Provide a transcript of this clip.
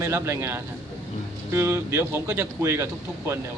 ไม่รับรายงานฮะ คือเดี๋ยวผมก็จะคุยกับทุก ๆ คนเนี่ย。